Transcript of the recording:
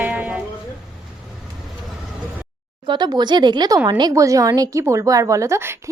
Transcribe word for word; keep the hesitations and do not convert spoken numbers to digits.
কত বোঝে দেখলে তো, অনেক বোঝে, অনেক, কি বলবো আর বলো তো।